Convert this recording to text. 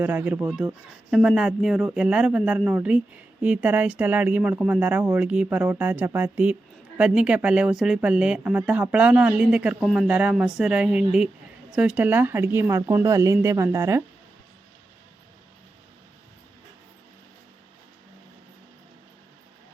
ಆಗಿರ್ಬೋದು, ನಮ್ಮ ನಾದ್ನಿಯವರು ಎಲ್ಲರೂ ಬಂದಾರ ನೋಡ್ರಿ. ಈ ಥರ ಇಷ್ಟೆಲ್ಲ ಅಡ್ಗೆ ಮಾಡ್ಕೊಂಬಂದಾರ. ಹೋಳ್ಗೆ, ಪರೋಟ, ಚಪಾತಿ, ಬದ್ನಿಕಾಯಿ ಪಲ್ಯ, ಉಸುಳಿ ಪಲ್ಯ ಮತ್ತು ಹಪ್ಪಳನೂ ಅಲ್ಲಿಂದೇ ಕರ್ಕೊಂಬಂದಾರ, ಮೊಸರು, ಹಿಂಡಿ. ಸೊ ಇಷ್ಟೆಲ್ಲ ಅಡ್ಗೆ ಮಾಡಿಕೊಂಡು ಅಲ್ಲಿಂದೇ ಬಂದಾರ.